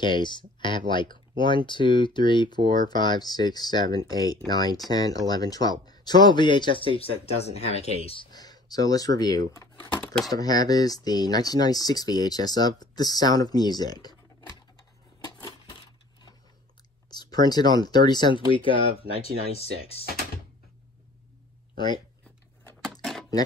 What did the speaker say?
Case. I have like 1, 2, 3, 4, 5, 6, 7, 8, 9, 10, 11, 12. 12 VHS tapes that doesn't have a case. So let's review. First up I have is the 1996 VHS of The Sound of Music. It's printed on the 37th week of 1996. Alright.